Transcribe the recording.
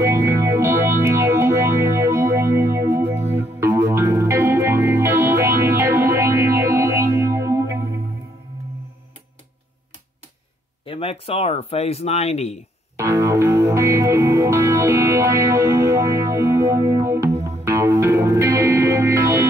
MXR Phase 90.